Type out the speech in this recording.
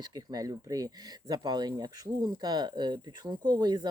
Хмелю при запаленнях шлунка, підшлункової.